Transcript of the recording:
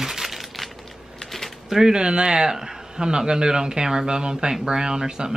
Through doing that, I'm not gonna do it on camera, but I'm gonna paint brown or something.